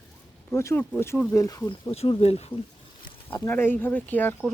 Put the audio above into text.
প্রচুর প্রচুর বেলফুল, প্রচুর বেলফুল। আপনারা এইভাবে কেয়ার করুন।